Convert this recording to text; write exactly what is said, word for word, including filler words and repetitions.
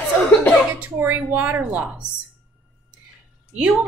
Obligatory water loss. You will